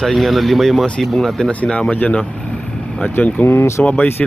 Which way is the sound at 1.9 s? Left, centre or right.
Left.